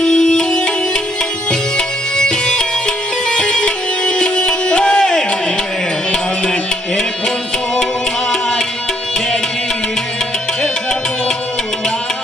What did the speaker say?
હવે તમે એ પૂછો મારી બેની રે સગુણા.